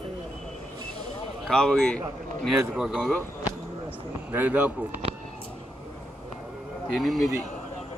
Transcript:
కావలి నియోజకవర్గంలో దాదాపు 8